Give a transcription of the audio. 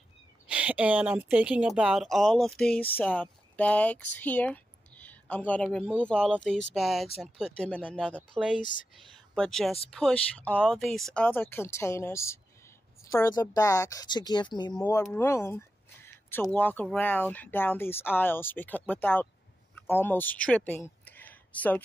And I'm thinking about all of these bags here. I'm going to remove all of these bags and put them in another place, but just push all these other containers further back to give me more room to walk around down these aisles without almost tripping. So